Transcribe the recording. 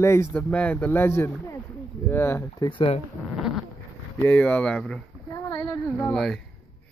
Lace, the man, the legend. Yeah, ठिक छ। यही हो अब हाम्रो। ल।